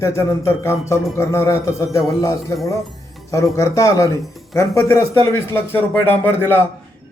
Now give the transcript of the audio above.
त्याच्यानंतर काम चालू करणार आहे. आता सध्या वल्ला असल्यामुळं चालू करता आला नाही. गणपती रस्त्याला 20 लक्ष रुपये डांबर दिला.